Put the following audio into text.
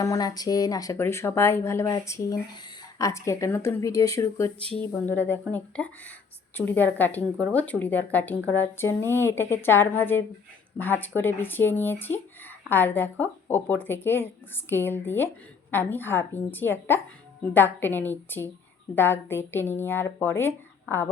কেমন আছেন? আশা করি সবাই ভালো আছেন। আজকে একটা নতুন ভিডিও শুরু করছি। বন্ধুরা দেখুন, একটা চুড়িদার কাটিং করব। চুড়িদার কাটিং করার জন্যে এটাকে চার ভাঁজে ভাঁজ করে বিছিয়ে নিয়েছি। আর দেখো, ওপর থেকে স্কেল দিয়ে আমি হাফ ইঞ্চি একটা দাগ টেনে নিচ্ছি। দাগ দিয়ে টেনে নেওয়ার পরে আবার।